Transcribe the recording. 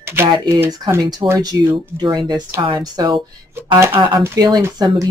that is coming towards you during this time. So I'm feeling some of